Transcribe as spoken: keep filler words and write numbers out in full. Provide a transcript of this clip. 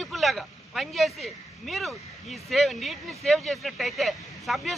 లాగా పనిచేసి మీరు ఈ సేవ్ నీటిని సేవ్ చేసినట్టయితే సభ్య.